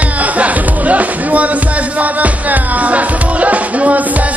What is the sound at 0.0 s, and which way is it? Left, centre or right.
Music, right.